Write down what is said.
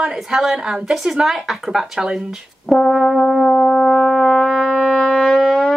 It's Helen and this is my Acrobat challenge.